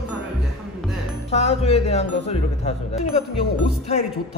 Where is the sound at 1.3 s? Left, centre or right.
Centre.